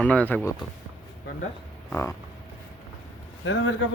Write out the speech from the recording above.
হয়ে থাকবো তো। কোনটা? হ্যাঁ।